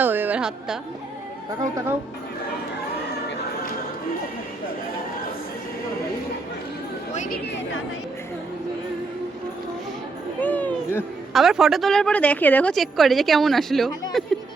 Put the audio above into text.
হবে এবার হাতটা। তাকাও তাকাও। আবার ফটো তোলার পরে দেখে, দেখো চেক করে যে কেমন আসলো।